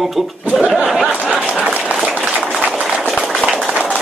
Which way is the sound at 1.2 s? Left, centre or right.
Right.